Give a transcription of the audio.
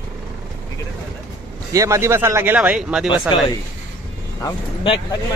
ये मधी बसायला लागेल भाई, मधी बसायला लागेल. बॅक.